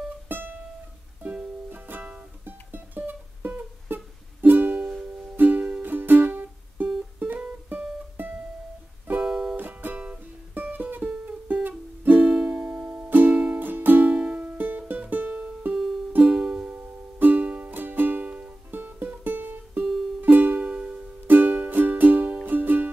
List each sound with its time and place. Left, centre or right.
0.3 s music: right
1.7 s music: right
8.2 s music: right
9.2 s music: centre
9.6 s music: right
12.4 s music: right
13.3 s music: right
13.6 s music: right
14.1 s music: right
14.6 s music: right
16.2 s music: right
16.7 s music: right
20.6 s music: right
21.3 s music: right